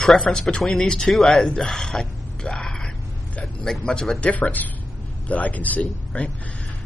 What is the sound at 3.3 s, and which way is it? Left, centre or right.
Vehicle, centre.